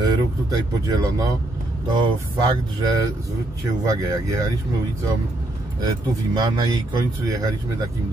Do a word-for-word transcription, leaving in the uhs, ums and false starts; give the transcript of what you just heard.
Ruch tutaj podzielono, to fakt, że zwróćcie uwagę, jak jechaliśmy ulicą Tuwima, na jej końcu jechaliśmy takim